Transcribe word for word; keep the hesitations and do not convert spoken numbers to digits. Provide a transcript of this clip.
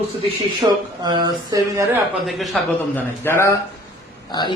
প্রস্তুতি শীর্ষক সেমিনারে আপনাদেরকে স্বাগতম জানাই। যারা।